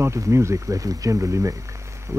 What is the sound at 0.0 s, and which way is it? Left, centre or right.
Speech, right.